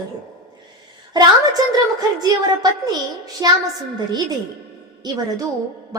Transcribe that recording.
ರಾಮಚಂದ್ರ ಮುಖರ್ಜಿಯವರ ಪತ್ನಿ ಶ್ಯಾಮಸುಂದರಿ ದೇವಿ. ಇವರದು.